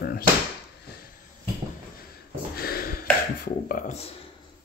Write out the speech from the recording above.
Rooms. 2 full baths.